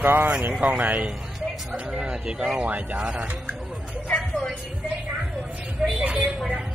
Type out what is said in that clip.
Có những con này chỉ có ngoài chợ thôi.